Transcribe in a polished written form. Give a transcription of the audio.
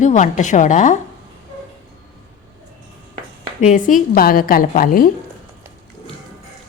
వంట సోడా వేసి బాగా కలపాలి.